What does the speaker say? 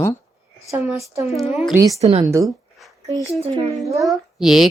సమస్తమును క్రీస్తునందు క్రీస్తునందు. ఏ.